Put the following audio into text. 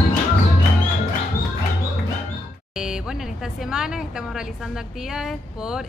Bueno, en esta semana estamos realizando actividades por